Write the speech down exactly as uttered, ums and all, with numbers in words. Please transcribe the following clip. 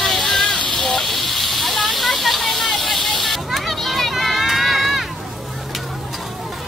ร้อนทอดกันใหม่ๆใหม่ๆทอดดีเลยจ้า